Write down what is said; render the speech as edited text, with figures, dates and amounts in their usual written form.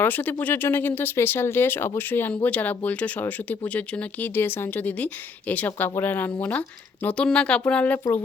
সরস্বতী পুজোর জন্য কিন্তু স্পেশাল ড্রেস অবশ্যই আনবো। যারা বলছো সরস্বতী পুজোর জন্য কী ড্রেস আনছো দিদি, এসব কাপড় আর আনবো না, নতুন না কাপড় আনলে প্রভু।